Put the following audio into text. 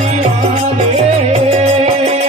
रे।